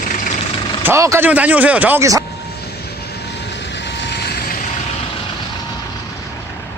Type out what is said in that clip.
저까지만 다녀오세요. 저기.